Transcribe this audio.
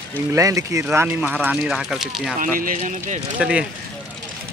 England की रानी महारानी रहा करती थी यहाँ पर। चलिए।